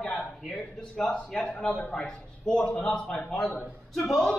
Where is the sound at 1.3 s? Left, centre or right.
Centre.